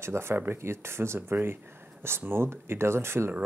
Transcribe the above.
The fabric, it feels very smooth. It doesn't feel